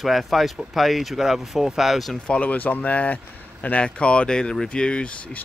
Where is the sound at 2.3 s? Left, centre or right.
Left.